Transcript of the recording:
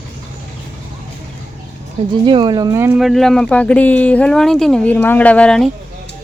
હજી જો ઓલો મેન વડલામાં પાઘડી હલવાણી હતી ને વીર માંગડાવાળાની.